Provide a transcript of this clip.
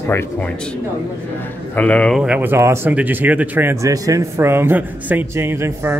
Price points. Hello, that was awesome. Did you hear the transition from St. James Infirmary?